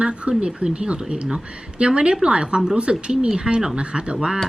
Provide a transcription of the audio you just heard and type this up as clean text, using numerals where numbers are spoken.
ากขึ้นในพื้นที่ของตัวเองเนาะยังไม่ได้ปล่อยความรู้สึกที่มีให้หรอกนะคะ แต่ว่า